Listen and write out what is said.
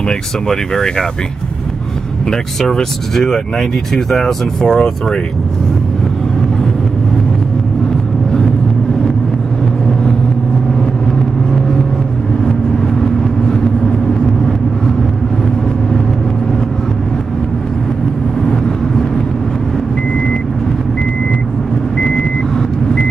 Make somebody very happy. Next service to do at 92,403.